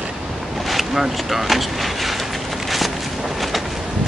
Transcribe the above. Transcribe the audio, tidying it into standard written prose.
I just die in this motherfucker.